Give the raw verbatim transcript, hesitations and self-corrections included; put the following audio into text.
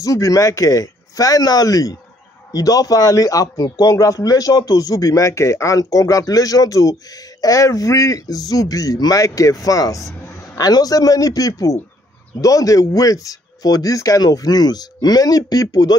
Zubby Michael, finally, e don finally happen. Congratulations to Zubby Michael and congratulations to every Zubby Michael fans. I know say many people don dey wait for this kind of news. Many people don.